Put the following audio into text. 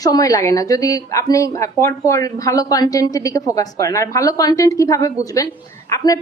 সময় লাগে না যদি আপনি পরপর ভালো কন্টেন্টের দিকে ফোকাস করেন। আর ভালো কন্টেন্ট কিভাবে বুঝবেন? আপনার